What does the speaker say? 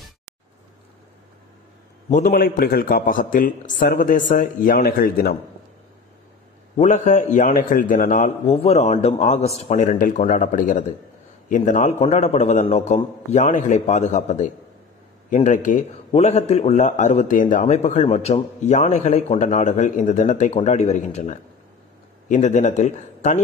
முதுமலை புலிகள் காப்பகத்தில் சர்வதேச யானைகள் தினம். உலக யானைகள் தின நாள் ஒவ்வொரு ஆண்டும் ஆகஸ்ட் 12 கொண்டாடப்படுகிறது. இந்த நாள் கொண்டாடப்படுவதன் நோக்கம் யானைகளை பாதுகாப்பது. இன்றைக்கு உலகத்தில் உள்ள 65 அமைப்புகள் மற்றும் யானைகளை கொண்ட நாடுகள் இந்த தினத்தை கொண்டாடி வருகின்றன. இந்த தினத்தில் தனி